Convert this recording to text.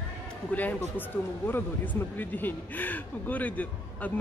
Гуляем по пустому городу из наблюдений. В городе одна.